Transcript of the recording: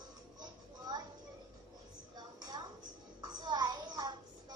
Get work during these lockdowns. So I have.